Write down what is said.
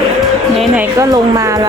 ไหนๆก็ลงมาแล้ว